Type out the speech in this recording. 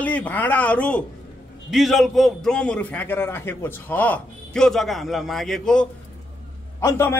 भाँडाहरू, डिजलको ड्रमहरू फ्याँकेर राखेको छ, त्यो जग्गा हामीलाई मागेको। अन्तमा।